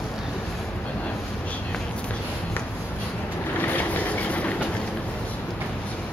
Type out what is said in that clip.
本来不是在。